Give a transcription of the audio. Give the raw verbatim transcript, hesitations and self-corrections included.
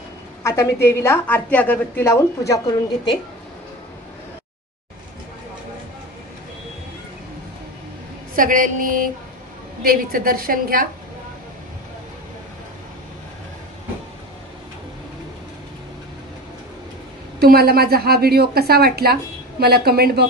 आता मी देवीला आरती अगरबत्ती लावून पूजा करून घेते. सगळ्यांनी देवीचं दर्शन घ्या. तुम्हाला माझा हा व्हिडिओ कसा वाटला मला कमेंट बॉक्स.